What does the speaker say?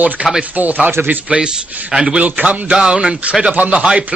Cometh forth out of his place, and will come down and tread upon the high.